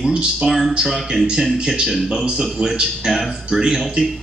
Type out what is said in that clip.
Roots Farm Truck and Tin Kitchen, both of which have pretty healthy.